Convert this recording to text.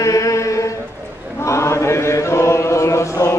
Madre de todos los.